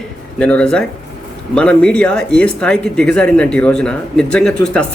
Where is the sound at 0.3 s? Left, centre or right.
Centre.